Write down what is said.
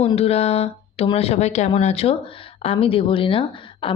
বন্ধুরা, তোমরা সবাই কেমন আছো? আমি দেবলীনা।